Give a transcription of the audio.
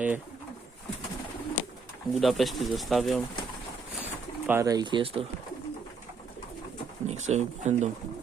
Budapeszty zostawiam. Parę ich jest to. Niech sobie będą.